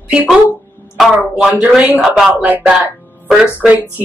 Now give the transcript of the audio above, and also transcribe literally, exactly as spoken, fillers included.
People are wondering about like that first grade